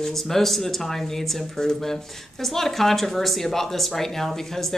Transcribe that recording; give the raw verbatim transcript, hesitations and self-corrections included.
Most of the time needs improvement. There's a lot of controversy about this right now because there